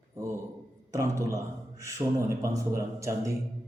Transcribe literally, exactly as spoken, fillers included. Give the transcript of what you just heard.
ત્રણ તોલા સોનું અને પાંચસો ગ્રામ ચાંદી.